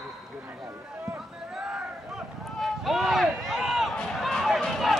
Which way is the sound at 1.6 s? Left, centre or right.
Centre.